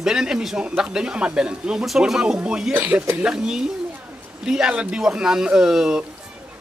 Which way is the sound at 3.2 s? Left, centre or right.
Centre.